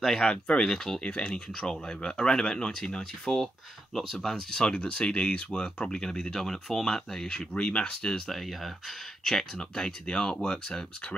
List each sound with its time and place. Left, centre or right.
0.2 s speech: centre
1.0 s speech: left; by 4.4 s centre
4.7 s speech: left
7.5 s speech: left
8.3 s speech: centre